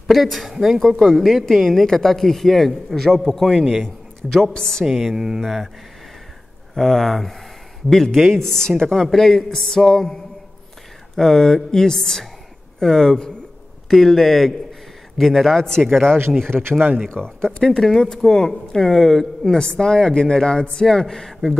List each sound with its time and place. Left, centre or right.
0.0 s a man's voice: centre
5.1 s speech: centre
5.4 s speech: centre
6.7 s speech: centre